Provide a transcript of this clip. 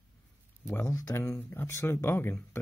well, then absolute bargain.